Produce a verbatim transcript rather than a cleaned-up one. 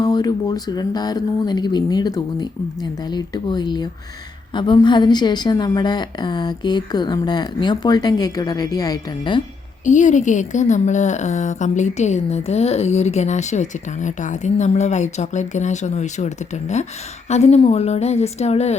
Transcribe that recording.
ആ ഒരു ബോൾസ് ഇടണ്ടായിരുന്നു എന്ന് എനിക്ക് പിന്നീട് തോന്നി. എന്തായാലും ഇട്ട് പോയില്ലയോ. അപ്പം അതിന് ശേഷം നമ്മുടെ കേക്ക്, നമ്മുടെ നിയോപോളിറ്റൻ കേക്ക് ഇവിടെ റെഡി ആയിട്ടുണ്ട്. ഈ ഒരു കേക്ക് നമ്മൾ കംപ്ലീറ്റ് ചെയ്യുന്നത് ഈ ഒരു ഗനാഷ് വെച്ചിട്ടാണ് കേട്ടോ. ആദ്യം നമ്മൾ white chocolate ganache ഒന്ന് ഒഴിച്ച് കൊടുത്തിട്ടുണ്ട്. അതിന് മുകളിലൂടെ ജസ്റ്റ് അവൾ.